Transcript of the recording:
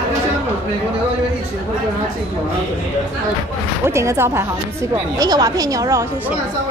现在美国牛肉因为疫情的部分，它进口它我点个招牌好，没吃过。一个瓦片牛肉，谢谢。